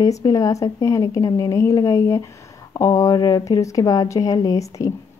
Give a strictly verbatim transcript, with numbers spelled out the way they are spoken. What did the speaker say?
Less भी लगा सकते हैं, लेकिन हमने नहीं लगाई है। और फिर उसके बाद जो है लेस थी।